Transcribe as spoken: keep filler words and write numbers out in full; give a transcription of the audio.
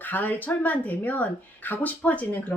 가을철만 되면 가고 싶어지는 그런.